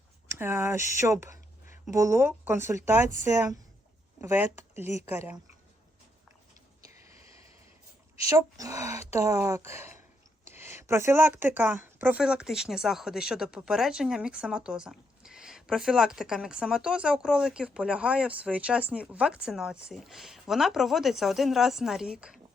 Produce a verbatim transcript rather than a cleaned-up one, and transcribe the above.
Щоб було консультація ветлікаря. Щоб так, профілактика, профілактичні заходи щодо попередження міксоматоза. Профілактика міксоматоза у кроликів полягає в своєчасній вакцинації. Вона проводиться один раз на рік.